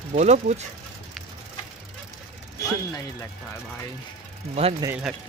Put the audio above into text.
बोलो कुछ। मन नहीं लगता है भाई। मन नहीं लगता।